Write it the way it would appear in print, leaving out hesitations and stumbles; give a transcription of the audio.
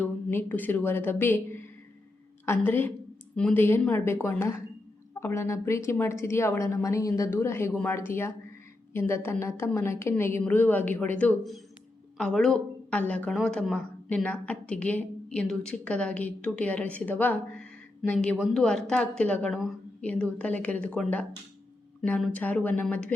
ನಿಟ್ಟುಸಿರು ಹೊರದಬ್ಬಿ, ಅಂದರೆ ಮುಂದೆ ಏನು ಮಾಡಬೇಕು ಅಣ್ಣ? ಅವಳನ್ನು ಪ್ರೀತಿ ಮಾಡ್ತಿದೀಯ, ಅವಳನ್ನು ಮನೆಯಿಂದ ದೂರ ಹೇಗೂ ಮಾಡ್ತೀಯಾ ಎಂದ ತನ್ನ ತಮ್ಮನ ಕೆನ್ನೆಗೆ ಮೃದುವಾಗಿ ಹೊಡೆದು, ಅವಳು ಅಲ್ಲ ಕಣೋ ತಮ್ಮ, ನಿನ್ನ ಅತ್ತಿಗೆ ಎಂದು ಚಿಕ್ಕದಾಗಿ ತುಟಿ ಅರಳಿಸಿದವ, ನನಗೆ ಒಂದೂ ಅರ್ಥ ಆಗ್ತಿಲ್ಲ ಕಣೋ ಎಂದು ತಲೆ ಕೆರೆದುಕೊಂಡ. ನಾನು ಚಾರುವನ್ನು ಮದುವೆ.